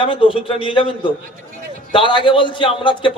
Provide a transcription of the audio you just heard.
যাবেন তো? ওষুধটা নিয়ে যাবেন তো? তার আগে বলছি, আমরা আজকে।